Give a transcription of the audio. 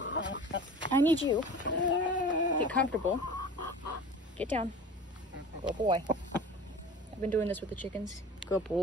I need you. Get comfortable. Get down. Good boy. I've been doing this with the chickens. Good boy.